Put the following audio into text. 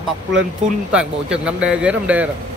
Bọc lên full toàn bộ trần 5D, ghế 5D rồi.